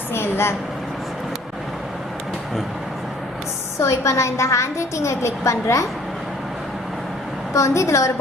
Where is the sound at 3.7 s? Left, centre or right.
Left.